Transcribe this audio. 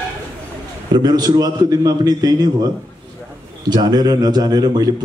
र मेरो सुरुवातको दिनमा पनि त्यही नै भयो, जानेर नजानेर मैले।